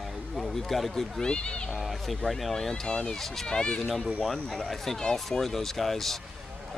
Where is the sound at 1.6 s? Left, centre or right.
Centre; by 3.1 s left.